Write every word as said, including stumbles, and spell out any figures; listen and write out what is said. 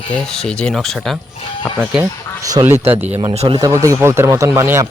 সেই যে নকশাটা আপনাকে সলিতা দিয়ে, মানে সলিতা বলতে কি পলতের মতন বানিয়ে।